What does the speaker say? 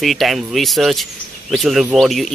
Free time research, which will reward you.